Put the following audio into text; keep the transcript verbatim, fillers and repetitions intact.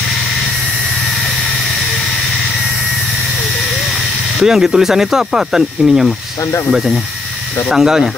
Itu yang ditulisan itu apa tan ininya, Mas? Tanda, Mas. Bacanya. Berapa tanggalnya?